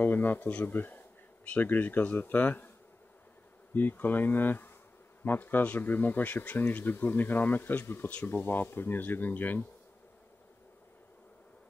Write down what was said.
Na to, żeby przegryźć gazetę. I kolejne matka, żeby mogła się przenieść do górnych ramek, też by potrzebowała pewnie z jeden dzień.